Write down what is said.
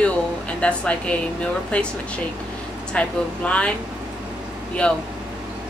And that's like a meal replacement shake type of line. Yo.